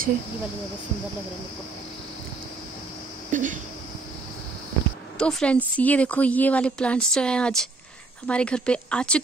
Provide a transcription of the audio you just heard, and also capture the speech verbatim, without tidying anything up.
ये वाले ज़्यादा सुंदर लग रहा है मेरे को। तो फ्रेंड्स ये देखो, ये वाले प्लांट्स जो हैं आज हमारे घर पे आ चुके।